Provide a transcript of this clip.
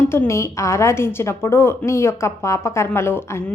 భగవంతుణ్ణి ఆరాధించినప్పుడు నీ యొక్క పాపకర్మలు అన్నీ.